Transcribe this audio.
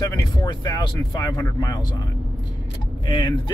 74,500 miles on it. And